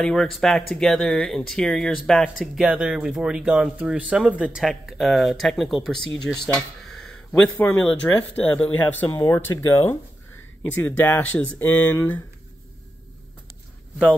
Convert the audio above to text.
Bodywork's back together, interior's back together. We've already gone through some of the technical procedure stuff with Formula Drift, but we have some more to go. You can see the dash is in, belt.